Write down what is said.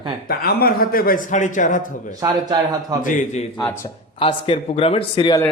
তা আমার হাতে ভাই 4.5 হাত হবে। 4.5 হাত হবে। জি। আচ্ছা, আজকের প্রোগ্রামের সিরিয়ালের।